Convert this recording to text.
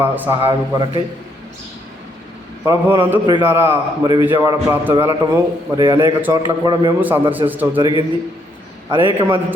సహాయం కొరకై ప్రభువునందు ప్రియులారా, మరి విజయవాడ ప్రాంతం వెళ్ళటము, మరి అనేక చోట్ల కూడా మేము సందర్శించడం జరిగింది. అనేక మంది.